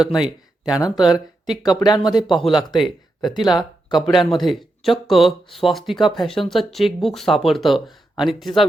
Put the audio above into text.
नाही. त्यानंतर ती कपड्यांमध्ये पाहू लागते, तर तिला कपड्यांमध्ये चक्क स्वास्तिका फॅशनचं चेकबुक सापडतं आणि तिचा.